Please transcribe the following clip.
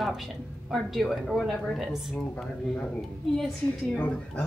Option or do it or whatever it is. I don't buy nothing. Yes, you do.